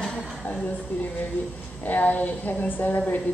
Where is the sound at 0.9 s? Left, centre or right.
Left.